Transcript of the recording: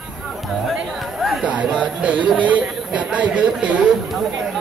จ่ายมาตีลูกนี้อยากได้คือตี